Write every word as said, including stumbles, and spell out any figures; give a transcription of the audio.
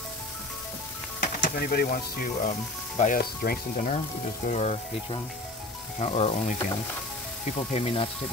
If anybody wants to um, buy us drinks and dinner, we just go to our Patreon account or our OnlyFans. People pay me not to take